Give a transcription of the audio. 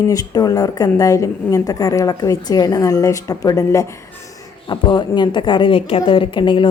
ഇഷ്ടമുള്ളവർക്ക് എന്തായാലും ഇങ്ങനത്തെ കറികളൊക്കെ വെച്ച് കഴിഞ്ഞാൽ നല്ല ഇഷ്ടപ്പെടും അല്ലേ. അപ്പോൾ ഇങ്ങനത്തെ കറി വെക്കാത്തവർക്കുണ്ടെങ്കിൽ.